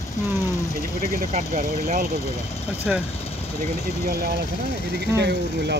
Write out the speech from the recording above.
এই যে ওটা কিন্তু কাটবে আর ওটা লেভেল করবে এবার। আচ্ছা। এটা কিন্তু এদিকে লেভেল আছে না, এদিকে এটা লেভেল।